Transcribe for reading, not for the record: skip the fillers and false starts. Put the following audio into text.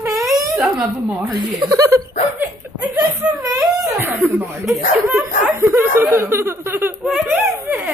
Me? Some of them are, yes. Is this for me? Some of them are, yes. What is it?